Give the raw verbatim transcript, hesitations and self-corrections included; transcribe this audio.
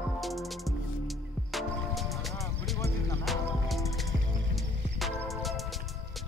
ಗುಡಿಗೆ ಹೋಗ್ತಿದ್ನಲ್ಲ.